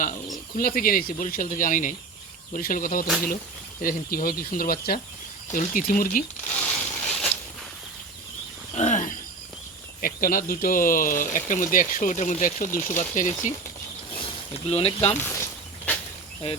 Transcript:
খুলনা থেকে এনেছি, বরিশাল থেকে আনি নাই। বরিশালের কথাবার্তা হয়েছিল। এই দেখেন কীভাবে কী সুন্দর বাচ্চা। এগুলো তিথি মুরগি, একটা না দুটো, একটার মধ্যে 100, ওটার মধ্যে 100, 200 বাচ্চা এনেছি। এগুলো অনেক দাম।